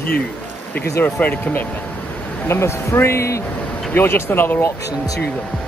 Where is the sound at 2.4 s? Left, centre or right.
Left.